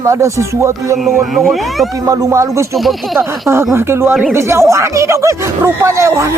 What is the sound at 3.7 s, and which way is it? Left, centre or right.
Speech, right.